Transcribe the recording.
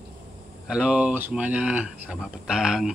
Halo semuanya, selamat petang.